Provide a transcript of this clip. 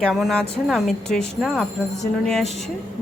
কেমন আছেন? আমি তৃষ্ণা, আপনাদের জন্য নিয়ে আসছি।